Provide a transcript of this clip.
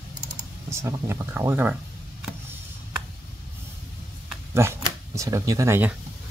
Mình sẽ bắt nhập mật khẩu các bạn. Đây, mình sẽ được như thế này nha.